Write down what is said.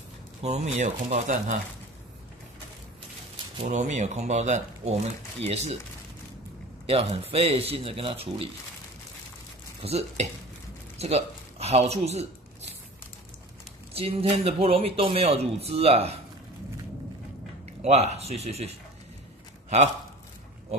菠萝蜜也有空包蛋哈，菠萝蜜有空包蛋，我们也是要很费心的跟它处理。可是，这个好处是，今天的菠萝蜜都没有乳汁啊！哇，水水水，好。